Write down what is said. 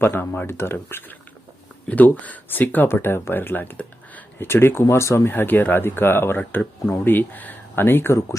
ಅನ್ನ ಮಾಡಿದ್ದಾರೆ ವೀಕ್ಷಕರೇ. ಇದು ಸಿಕ್ಕಾಪಟ್ಟೆ ವೈರಲ್ ಆಗಿದೆ. HD Kumaraswamy ಹಾಗೆ ರಾಧಿಕಾ ಅವರ ಟ್ರಿಪ್ ನೋಡಿ ಅನೇಕರು ಖುಷಿ.